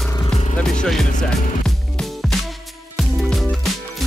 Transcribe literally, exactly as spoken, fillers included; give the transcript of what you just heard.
Let me show you in a sec.